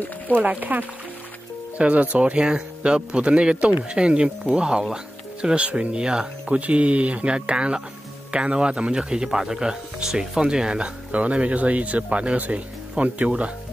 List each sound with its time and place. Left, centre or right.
0.4 s speech: right